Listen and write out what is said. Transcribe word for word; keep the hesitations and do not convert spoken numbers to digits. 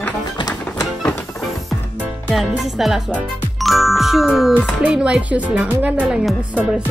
Yan, this is the last one. Shoes. Plain white shoes lang. Ang ganda lang yan kasi sobrang